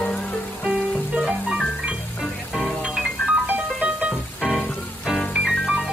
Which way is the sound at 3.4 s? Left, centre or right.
Centre.